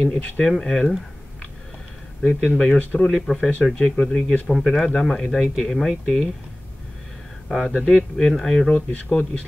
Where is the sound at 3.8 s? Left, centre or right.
Left.